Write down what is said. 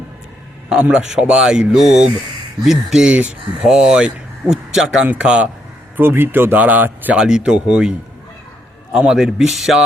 আমরা সবাই লোভ, বিদ্বেষ, ভয়, উচ্চাকাঙ্ক্ষা প্রভৃত দ্বারা চালিত হই। আমাদের বিশ্বাস।